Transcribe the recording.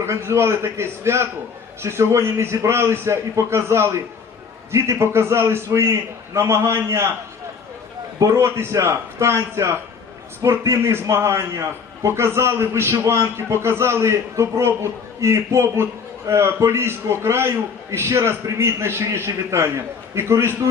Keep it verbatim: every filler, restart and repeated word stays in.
Організували таке свято, що сьогодні ми зібралися і показали, діти показали свої намагання боротися в танцях, в спортивних змаганнях, показали вишиванки, показали добробут і побут е, Поліського краю. І ще раз прийміть найщиріші вітання. І користуючись